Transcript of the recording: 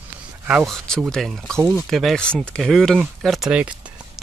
Auch zu den Kohlgewächsen gehören, erträgt.